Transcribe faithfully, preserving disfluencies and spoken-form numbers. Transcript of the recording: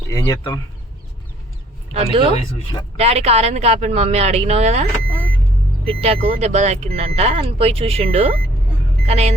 ఏం చేస్తాం? అందుకే పోయి చూసిన. డాడీ కారు ఎందుకు ఆపిండు మమ్మీ అడిగినావు కదా, పిట్టాకు దెబ్బ తాకిందంట అని పోయి చూసిండు. కానీ ఏం.